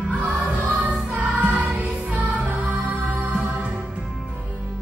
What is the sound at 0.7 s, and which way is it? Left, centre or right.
Music, right.